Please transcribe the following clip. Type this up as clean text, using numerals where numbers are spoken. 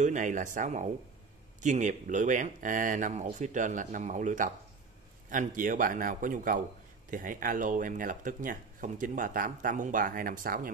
Dưới này là 6 mẫu chuyên nghiệp lưỡi bén, 5 mẫu phía trên là 5 mẫu lưỡi tập. Anh chị ở bạn nào có nhu cầu thì hãy alo em ngay lập tức nha, 0938 843 256 nha.